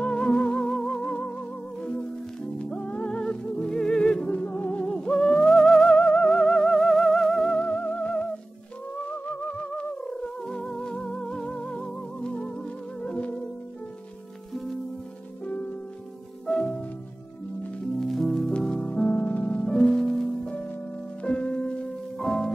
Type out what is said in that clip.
That needs no words.